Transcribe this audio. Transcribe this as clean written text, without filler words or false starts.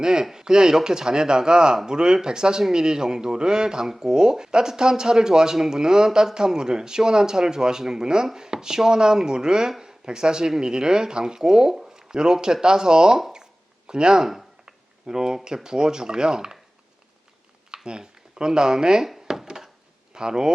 그냥 이렇게 잔에다가 물을 140ml 정도를 담고, 따뜻한 차를 좋아하시는 분은 따뜻한 물을, 시원한 차를 좋아하시는 분은 시원한 물을 140ml를 담고 이렇게 따서 그냥 이렇게 부어주고요. 네, 그런 다음에 바로